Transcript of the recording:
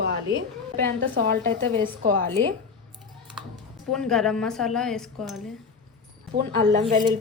అంత సాల్ట్ అయితే వేసుకోవాలి. స్పూన్ గరం మసాలా వేసుకోవాలి. స్పూన్ అల్లం వెల్లుల్లి.